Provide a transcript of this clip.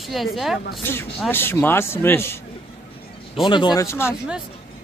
Ishlasa Qishmasmish. Dona dona chiqishmasmiz.